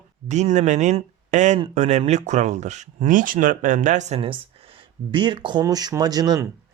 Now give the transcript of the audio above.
Dinlemenin en önemli kuralıdır. Niçin öğretmenim derseniz, bir konuşmacının